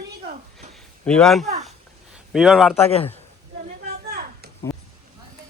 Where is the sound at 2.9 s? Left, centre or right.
Centre.